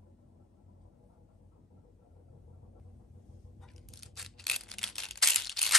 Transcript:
(no speech)